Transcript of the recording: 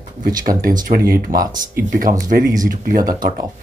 which contains 28 marks, it becomes very easy to clear the cutoff.